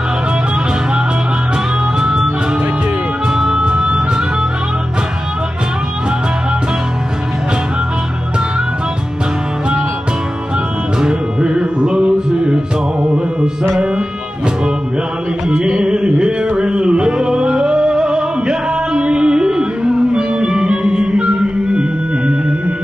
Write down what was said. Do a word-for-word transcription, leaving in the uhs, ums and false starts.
Thank you. Red hair, blue tips all in the sand. Love got me in here and love got me.